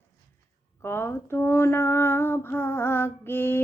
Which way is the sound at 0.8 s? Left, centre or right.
Left.